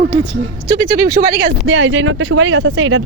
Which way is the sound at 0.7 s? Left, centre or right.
Right.